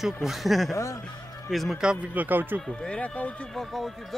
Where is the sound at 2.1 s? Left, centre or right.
Right.